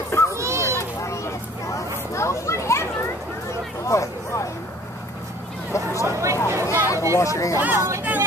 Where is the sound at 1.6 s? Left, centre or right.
Left.